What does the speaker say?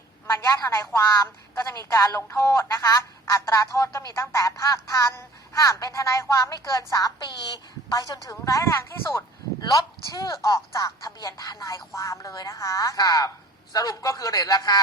มรรยาททนายความก็จะมีการลงโทษนะคะ อัตราโทษก็มีตั้งแต่ภาคทัน ห้ามเป็นทนายความไม่เกิน 3 ปี ไปจนถึงร้ายแรงที่สุด ลบชื่อออกจากทะเบียนทนายความเลยนะคะ ครับ สรุปก็คือเรทราคา